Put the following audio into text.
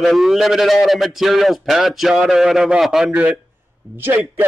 The limited auto materials patch auto out of 100. Jacob.